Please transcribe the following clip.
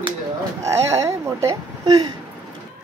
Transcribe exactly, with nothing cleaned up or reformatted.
आए आए मोटे।